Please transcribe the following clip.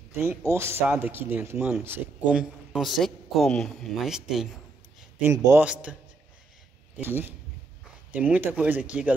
Tem ossada aqui dentro, mano. Não sei como. Não sei como, mas tem. Tem bosta. Aqui. Tem muita coisa aqui, galera.